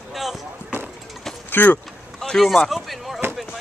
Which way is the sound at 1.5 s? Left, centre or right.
Left.